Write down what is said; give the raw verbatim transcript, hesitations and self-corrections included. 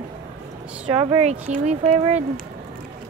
Strawberry kiwi flavored.